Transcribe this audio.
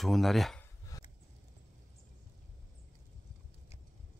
좋은 날이야.